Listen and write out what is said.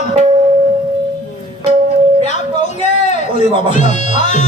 व्याप पाहून घे. अरे बाबा. हा.